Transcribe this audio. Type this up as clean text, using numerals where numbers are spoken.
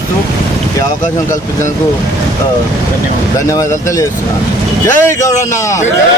ఈ అవకాశం కల్పించినందుకు ధన్యవాదాలు తెలియజేస్తున్నాను. జై గౌడన్న.